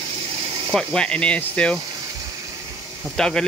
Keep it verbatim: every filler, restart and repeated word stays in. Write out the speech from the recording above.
Quite wet in here still. I've dug a